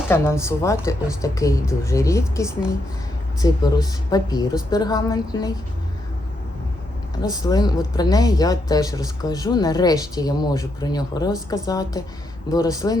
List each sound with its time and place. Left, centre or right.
0.1 s speech: centre
7.2 s speech: centre